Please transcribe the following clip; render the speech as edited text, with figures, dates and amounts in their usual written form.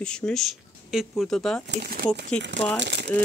Düşmüş. Evet, burada da Eti Pop Kek var.